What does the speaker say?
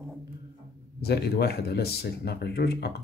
زائد 1 على c ناقص 2 أكبر.